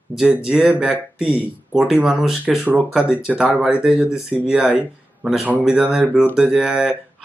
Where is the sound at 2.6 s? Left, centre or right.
Right.